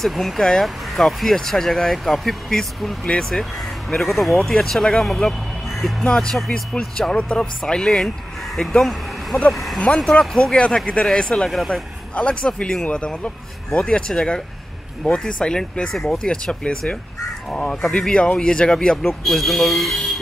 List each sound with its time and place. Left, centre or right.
0.0 s speech: centre
5.7 s music: centre
6.0 s speech: centre
10.1 s speech: centre
11.5 s speech: centre
12.2 s speech: left
17.9 s speech: centre